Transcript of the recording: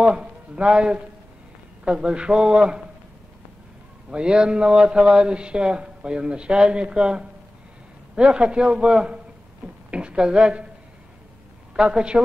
Знают как большого военного товарища, военачальника. Но я хотел бы сказать, как о